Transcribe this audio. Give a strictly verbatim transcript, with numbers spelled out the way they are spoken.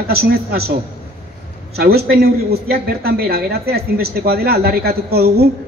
Legaltasunez jaso. Salbuespen neurri guztiak bertan behera geratzea ezinbestekoa dela aldarrikatuko dugu.